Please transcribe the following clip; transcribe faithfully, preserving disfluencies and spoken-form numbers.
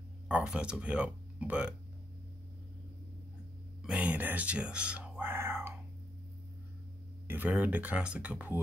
Offensive help, but man, that's just wow. If Eric DeCosta could pull